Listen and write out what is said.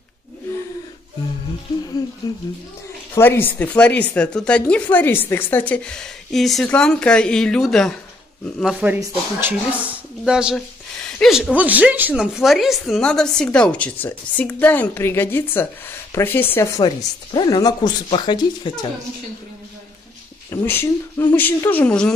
Флористы, флористы. Тут одни флористы. Кстати, и Светланка, и Люда на флористов учились даже. Видишь, вот женщинам, флористам надо всегда учиться. Всегда им пригодится профессия флорист. Правильно? На курсы походить хотя бы. Мужчин принижаете. Мужчин? Ну, мужчин тоже можно.